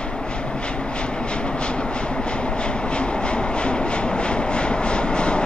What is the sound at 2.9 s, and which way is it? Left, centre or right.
Train, left.